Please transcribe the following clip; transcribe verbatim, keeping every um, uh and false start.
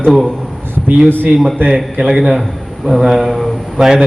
P U C ಮತ್ತು ಕೆಳಗಿನ ಆ, ಪ್ರಾಯದ.